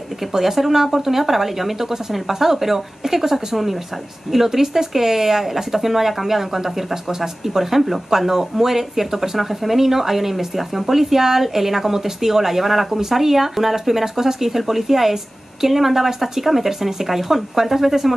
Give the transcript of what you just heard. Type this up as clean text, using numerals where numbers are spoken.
Que podía ser una oportunidad para, vale, yo ambiento cosas en el pasado, pero es que hay cosas que son universales. Y lo triste es que la situación no haya cambiado en cuanto a ciertas cosas. Y, por ejemplo, cuando muere cierto personaje femenino, hay una investigación policial, Elena como testigo la llevan a la comisaría. Una de las primeras cosas que dice el policía es: ¿quién le mandaba a esta chica a meterse en ese callejón? ¿Cuántas veces hemos